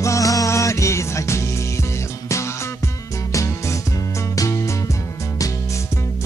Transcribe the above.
Baharizagire.